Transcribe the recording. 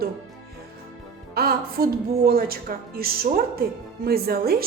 А футболочка і шорти ми залишимо.